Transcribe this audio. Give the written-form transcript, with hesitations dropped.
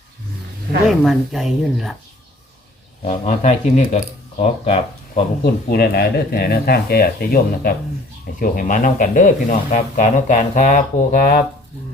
เลยมั่นใจอยุ่นล่ะ ครับเอาท้ายคลิปนี้ก็ขอกราบขอบพระคุณปู่หลายๆเด้อที่ให้แนวทางแก่ญาติโยมนะครับให้โชคให้มานำกันเด้อพี่น้องครับการนการครับปู่ครับ